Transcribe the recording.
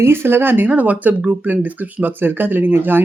ரீசெலராக இருந்தீங்கன்னா WhatsApp group link description பாக்ஸில் இருக்குது. அதில் நீங்கள் ஜாயின்.